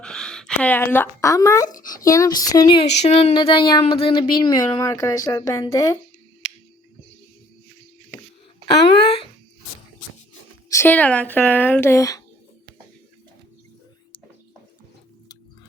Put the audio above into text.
Herhalde ama yanıp sönüyor. Şunun neden yanmadığını bilmiyorum arkadaşlar ben de. Ama şeyle alakalı herhalde.